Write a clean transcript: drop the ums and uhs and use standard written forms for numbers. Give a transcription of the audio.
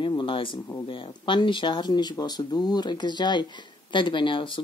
में मुलाजिम हो गया। पन्नि शहर नश गो सह दूर अकिस जाय, तत बन्याव सह।